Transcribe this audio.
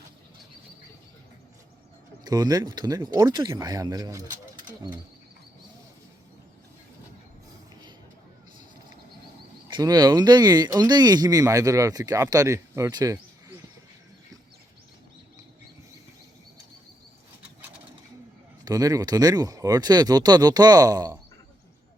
더 내리고, 더 내리고. 오른쪽에 많이 안 내려가네. 어. 준우야, 엉덩이 힘이 많이 들어갈 수 있게. 앞다리, 옳지. 더 내리고, 더 내리고. 옳지. 좋다, 좋다.